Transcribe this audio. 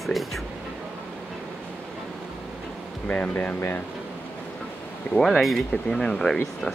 De hecho. Vean, vean, vean. Igual ahí vi que tienen revistas.